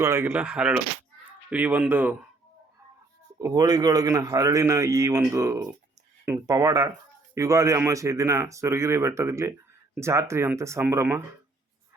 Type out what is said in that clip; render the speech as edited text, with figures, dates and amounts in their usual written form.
ಒಳಗಿನ ಹರಳು. ಈ ಒಂದು ಹೋಳಿಗೆ ಒಳಗಿನ ಹರಳಿನ ಈ ಒಂದು ಪವಾಡ ಯುಗಾದಿ ಅಮಾವಾಸ್ಯೆ ದಿನ ಸುರಗಿರಿ ಬೆಟ್ಟದಲ್ಲಿ ಜಾತ್ರೆಯಂತೆ ಸಂಭ್ರಮ.